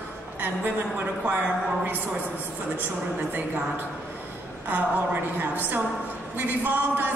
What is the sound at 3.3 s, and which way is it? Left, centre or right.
A woman's voice, right.